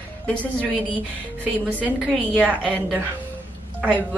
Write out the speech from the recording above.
This is really famous in Korea, and I've